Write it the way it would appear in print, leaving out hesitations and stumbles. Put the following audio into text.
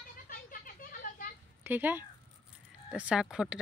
ठीक है। तो साग खोट।